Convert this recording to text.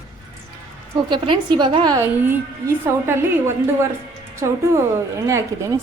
Okay friends, ಇವಾಗ ಈ ಸೌಟಲ್ಲಿ 1.5 ಸೌಟು ಎಣ್ಣೆ ಹಾಕಿದ್ದೀನಿ.